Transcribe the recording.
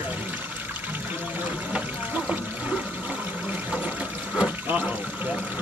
Uh-oh.